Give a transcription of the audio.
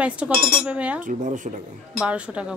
প্রাইসটা কত পড়বে ভাইয়া? 1200 টাকা। 1200 টাকা।